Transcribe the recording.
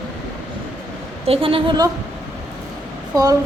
তো এখানে হলো ফল।